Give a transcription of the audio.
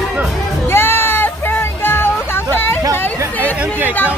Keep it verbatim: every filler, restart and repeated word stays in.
Yes, parent goes. Okay. Hey, sis, M J, count.